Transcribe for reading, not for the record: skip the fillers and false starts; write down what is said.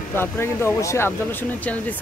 তো আপনারা কিন্তু অবশ্যই আফজাল হোসেনের চ্যানেলটি।